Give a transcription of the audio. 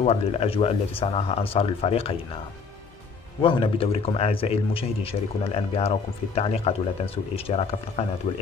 صور للأجواء التي صنعها أنصار الفريقين. وهنا بدوركم أعزائي المشاهدين شاركونا الآن بآرائكم في التعليقات، ولا تنسوا الاشتراك في القناة.